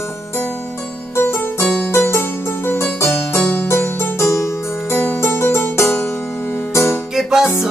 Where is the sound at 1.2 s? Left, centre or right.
Left.